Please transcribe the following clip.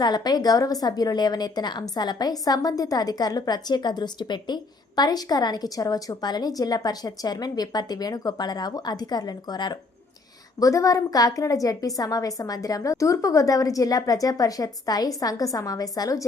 అంశాలపై గౌరవ సభ్యులు లేవనెత్తిన అంశాలపై సంబంధిత అధికారులు ప్రత్యేక దృష్టి పెట్టి పరిష్కారానికి చొరవ చూపాలని జిల్లా పరిషత్ చైర్మన్ విప్పర్తి వేణుగోపాలరావు అధికారులను కోరారు. బుధవారం కాకినాడ జడ్పీ సమావేశ మందిరంలో తూర్పుగోదావరి జిల్లా ప్రజా పరిషత్ స్థాయి సంఘ సమావేశాలు.